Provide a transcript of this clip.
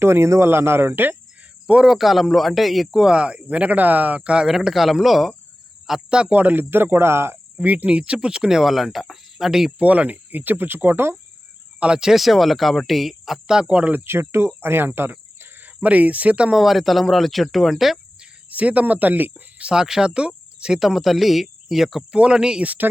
అని ఎందువల్ల అన్నారు అంటే, పూర్వకాలంలో అంటే ఎక్కువ వెనకటి కాలంలో అత్తా కోడలు ఇద్దరు కూడా వీటిని ఇచ్చిపుచ్చుకునే వాళ్ళంట. అంటే ఈ పూలని ఇచ్చిపుచ్చుకోవటం అలా చేసేవాళ్ళు కాబట్టి అత్తా కోడల చెట్టు అని అంటారు. మరి సీతమ్మ వారి తలంబ్రాల చెట్టు అంటే సీతమ్మ తల్లి, సాక్షాత్తు సీతమ్మ తల్లి ఈ యొక్క పూలని ఇష్టంగా.